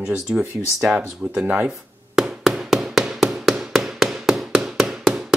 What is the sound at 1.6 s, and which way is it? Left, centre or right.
Hammer, centre.